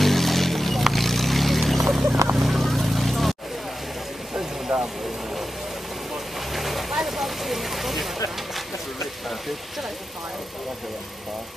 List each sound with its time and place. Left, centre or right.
0.0 s boat: centre
2.4 s vehicle: centre
4.7 s vehicle: right
6.5 s vehicle: centre